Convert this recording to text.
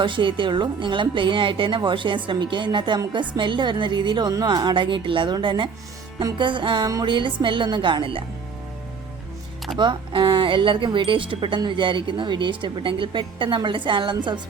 Wash ചെയ്യത്തേ ഉള്ളൂ. നിങ്ങളും plain ആയിട്ട് തന്നെ വാഷ് ചെയ്യാൻ ശ്രമിക്കുക. ഇതിനകത്ത് നമുക്ക് സ്മെല്ല് വരുന്ന രീതിയിലൊന്നും അടങ്ങിയിട്ടില്ല. അതുകൊണ്ട് തന്നെ നമുക്ക് മുടിയിൽ സ്മെല്ലൊന്നും കാണില്ല. അപ്പോൾ എല്ലാവർക്കും വീഡിയോ ഇഷ്ടപ്പെട്ടെന്ന് വിചാരിക്കുന്നു. വീഡിയോ ഇഷ്ടപ്പെട്ടെങ്കിൽ പെട്ടെന്ന് നമ്മളുടെ ചാനലൊന്ന് സബ്സ്ക്രൈബ്.